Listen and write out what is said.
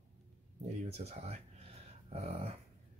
It even says hi.